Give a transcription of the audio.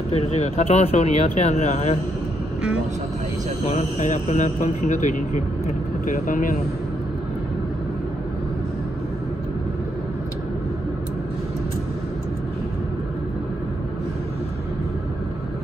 对着这个，它装的时候你要这样子啊，要往上抬一下，往上抬一下，不能装平着怼进去，怼到当面了。